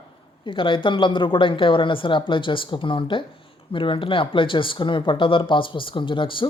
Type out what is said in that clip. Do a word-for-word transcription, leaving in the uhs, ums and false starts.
ఇక రైతన్నులందరూ కూడా ఇంకా ఎవరైనా సరే అప్లై చేసుకోకుండా ఉంటే మీరు వెంటనే అప్లై చేసుకుని మీ పట్టాదారు పాస్ పుస్తకం జిరాక్స్.